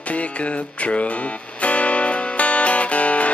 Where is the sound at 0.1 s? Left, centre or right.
Left.